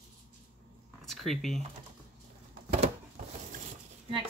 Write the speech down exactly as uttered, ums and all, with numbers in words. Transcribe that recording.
It's creepy. Next.